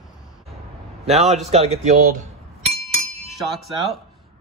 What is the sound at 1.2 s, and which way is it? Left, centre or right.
A man's voice, centre.